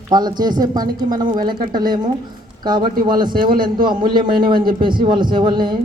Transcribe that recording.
వాళ్ళు చేసే పనికి మనము వెలకట్టలేము. కాబట్టి వాళ్ళ సేవలు ఎంతో అమూల్యమైనవి అని చెప్పేసి వాళ్ళ సేవల్ని.